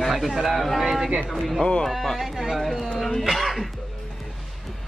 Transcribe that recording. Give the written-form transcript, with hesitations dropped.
Waalaikumsalam. Bye, take care. Oh, Pak. Bye. Assalamualaikum.